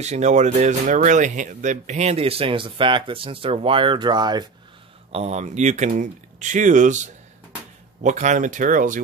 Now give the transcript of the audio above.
You know what it is, and they're really the handiest thing is the fact that since they're wire drive, you can choose what kind of materials you